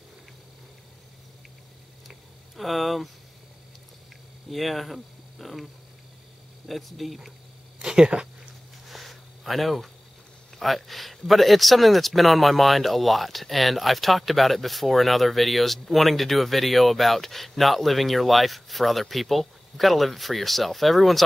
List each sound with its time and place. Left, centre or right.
2.0 s a sound: centre
4.5 s speech: centre
6.7 s speech: centre
7.8 s speech: right
8.8 s a sound: centre
10.6 s speech: centre